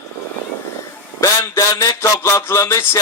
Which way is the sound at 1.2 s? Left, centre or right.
Left.